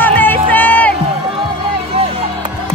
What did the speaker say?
Mason!